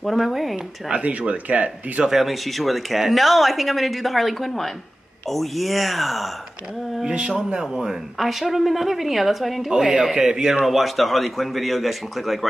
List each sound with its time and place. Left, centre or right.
0.0 s speech: centre
1.0 s speech: right
2.0 s speech: centre
7.1 s speech: right; by 9.7 s centre
10.1 s speech: centre
10.6 s speech: centre